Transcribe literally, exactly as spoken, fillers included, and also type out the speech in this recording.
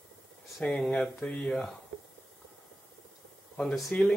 Singing at the uh, on the ceiling.